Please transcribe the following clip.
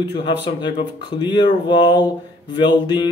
To have some type of clear wall welding.